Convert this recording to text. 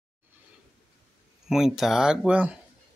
Muita água.